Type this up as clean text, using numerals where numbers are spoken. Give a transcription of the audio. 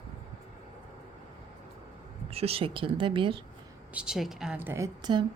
Şu şekilde bir çiçek elde ettim.